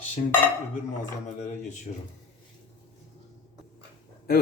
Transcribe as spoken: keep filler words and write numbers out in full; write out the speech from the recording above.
Şimdi öbür malzemelere geçiyorum.